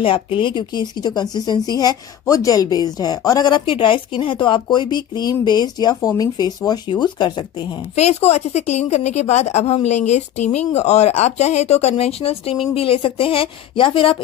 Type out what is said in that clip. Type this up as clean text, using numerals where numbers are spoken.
है आपके लिए, क्योंकि इसकी जो कंसिस्टेंसी है वो जेल बेस्ड है। और अगर आपकी ड्राई स्किन है तो आप कोई भी क्रीम बेस्ड या foaming face wash use कर सकते हैं। फेस को अच्छे से क्लीन करने के बाद अब हम लेंगे स्टीमिंग, और आप चाहे तो कन्वेंशनल स्टीमिंग भी ले सकते हैं या फिर आप